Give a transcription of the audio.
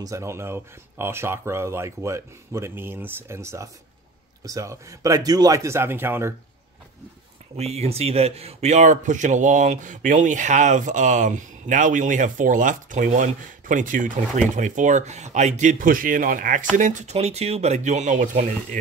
I don't know chakra, like what it means and stuff. So, but I do like this advent calendar. You can see that we are pushing along. We only have, now we only have 4 left, 21, 22, 23, and 24. I did push in on accident 22, but I don't know which one it